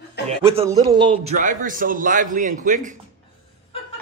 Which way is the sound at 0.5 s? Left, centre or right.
Centre.